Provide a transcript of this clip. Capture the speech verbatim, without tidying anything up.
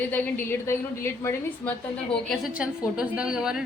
ಡಿಲೀಟ್ದಾಗಿನೂ delete ಮಾಡೀನಿ. ಮತ್ತಂದ್ರೆ ಹೋಗಿ ಚಂದ ಫೋಟೋಸ್ದಾಗ.